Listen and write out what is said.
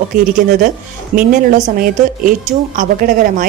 ഒക്കെ ഇരിക്കുന്നത് മിന്നലുള്ള സമയത്ത് ഏറ്റവും അപകടകരമായ.